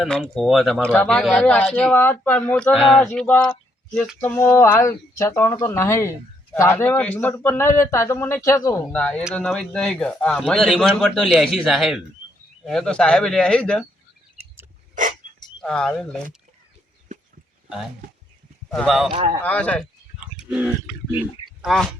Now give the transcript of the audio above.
નામ ખોવા તમારું. તમારે કેવી સાચી વાત, પણ હું તો ના શિવબા કેસ તો હું હાલ ખેંચવાનો તો નહીં. સાધે રિમોટ પર નહીં રહેતા તો મને ખેંચો. ના, એ તો નવી જ નહીં કે. હા, એ તો રિમાન્ડ પર તો લેશી સાહેબ. એ તો સાહેબ લે જ. હા, આવે ને લઈને. હા. ઉભા આવો. હા સાહેબ, હા.